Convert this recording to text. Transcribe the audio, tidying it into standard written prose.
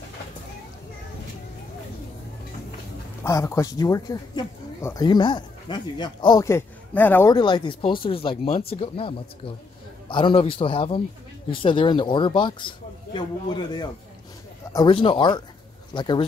I have a question. You work here? Yeah. Are you Matt? Matthew, yeah. Oh, okay. Man, I ordered like these posters like months ago. Not months ago. I don't know if you still have them. You said they're in the order box. Yeah, what are they of? Original art. Like original.